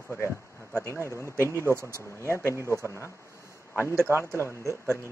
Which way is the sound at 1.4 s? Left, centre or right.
Right.